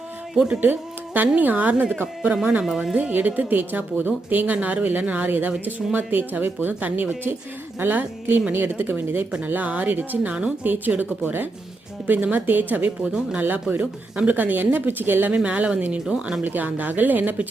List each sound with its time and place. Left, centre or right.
0.3 s speech: centre
0.6 s a woman's voice: right
2.3 s speech: right
2.9 s a woman's voice: right
12.0 s a woman's voice: right
13.0 s speech: centre
13.4 s a woman's voice: right
15.4 s speech: right
16.4 s a woman's voice: right